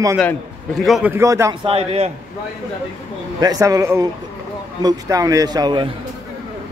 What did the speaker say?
Come on then. We can go downside here. Let's have a little mooch down here, shall we?